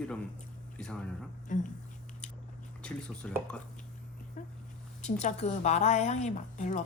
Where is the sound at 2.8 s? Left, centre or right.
Centre.